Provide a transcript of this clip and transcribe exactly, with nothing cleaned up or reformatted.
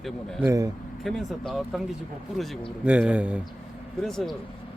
때문에 네. 캐면서 딱 당겨지고 부러지고 그러죠. 네. 네. 그래서.